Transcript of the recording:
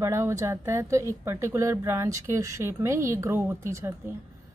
बड़ा हो जाता है तो एक पर्टिकुलर ब्रांच के शेप में ये ग्रो होती जाती हैं।